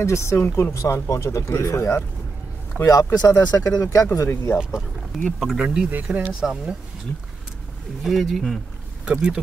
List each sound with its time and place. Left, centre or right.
0.0 s speech: left
2.9 s speech: left
4.3 s speech: left
5.4 s speech: centre
5.9 s speech: right
8.0 s speech: centre
9.0 s speech: centre